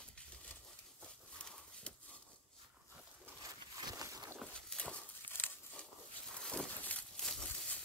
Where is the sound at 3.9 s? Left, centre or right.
Right.